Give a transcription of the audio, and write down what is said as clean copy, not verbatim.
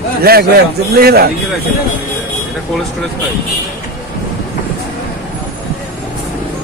লেখ লেখ, লিখে রাখ। এটা কোল্ড স্টোরেজ পাই।